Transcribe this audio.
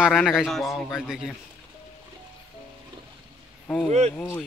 आ रहा है ना गाइस, वाह गाइस देखिए। ओ।